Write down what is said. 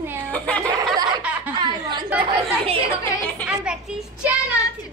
Nails. I want And Betsy's channel.